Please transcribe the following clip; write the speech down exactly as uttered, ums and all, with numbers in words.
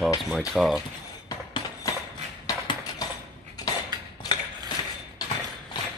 Past my car.